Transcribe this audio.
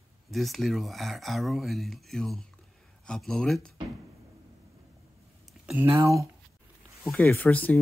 this little arrow and it'll upload it. Now, okay, first thing